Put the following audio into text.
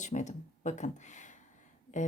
Geçmedim. Bakın.